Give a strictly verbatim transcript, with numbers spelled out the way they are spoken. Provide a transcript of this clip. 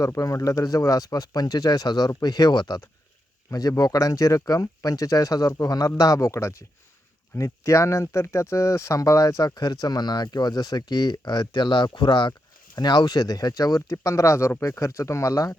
रुपये म्हटलं तर जवळ आसपास पंचेचाळीस हजार रुपये हे होतात. म्हणजे बोकडांची रक्कम पंचेचाळीस हजार रुपये होणार दहा बोकडाची. आणि त्यानंतर त्याचं सांभाळायचा खर्च म्हणा किंवा जसं की त्याला खुराक आणि औषधं ह्याच्यावरती पंधरा हजार रुपये खर्च तुम्हाला.